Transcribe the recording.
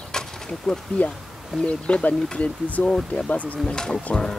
Itakuwa pia imebeba nutrients zote ambazo zinahitajika.